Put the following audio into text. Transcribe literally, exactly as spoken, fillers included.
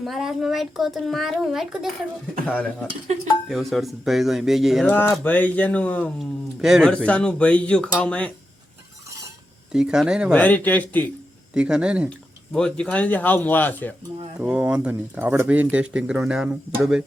મારા હાથમાં વાટકો હતો ને મારે હું વાટકો દેખાડવો. હાલે હા, એવું છે. હર્ષદભાઈ તો અહીં બે ગયા એનો આ ભૈજાનું Favorite. મરચાનું ભૈજું ખાવામાં. તીખા નહીં ને ભાઈ? Very tasty. તીખા નહીં ને? બહુ તીખા નથી, હાવ મોળા છે. તો વાંધો નહીં, તો આપણે પછી ટેસ્ટિંગ કરવાનું આનું, બરોબર.